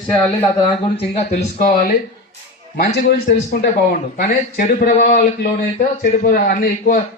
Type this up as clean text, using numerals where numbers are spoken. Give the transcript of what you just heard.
చేయాలి, లేకపోతే దాని గురించి ఇంకా తెలుసుకోవాలి. మంచి గురించి తెలుసుకుంటే బాగుండు, కానీ చెడు ప్రభావాలకు లోనైతే చెడు అన్ని ఎక్కువ.